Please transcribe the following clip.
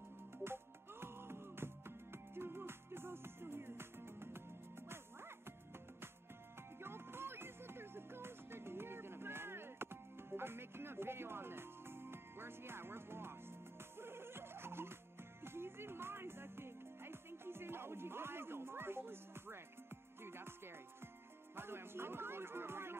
Dude, look, the ghost is still here. Wait, what? Yo, bro, you said there's a ghost in here. He's gonna ban me? I'm making a video on this. Where's he at? Where's Lost? He's in mines, I think. I think he's in OG mines. Mines. Frick. Dude, that's scary. By the way, I'm playing with one arm right now.